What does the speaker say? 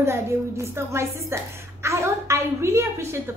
That they will disturb my sister. I really appreciate the